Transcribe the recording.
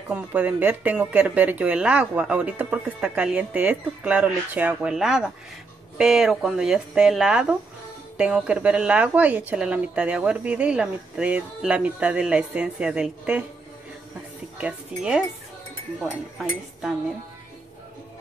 Como pueden ver, tengo que hervir yo el agua. Ahorita porque está caliente esto, claro, le eché agua helada. Pero cuando ya esté helado, tengo que hervir el agua y echarle la mitad de agua hervida y la mitad de la esencia del té. Así que así es. Bueno, ahí está, miren.